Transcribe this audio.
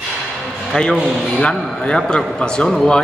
Kayonh ilan, haya' preocupación o.